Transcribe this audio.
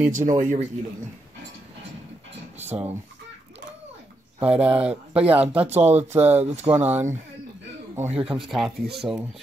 Needs to know what you were eating. So, but yeah, that's all that's going on. Oh, here comes Kathy. So.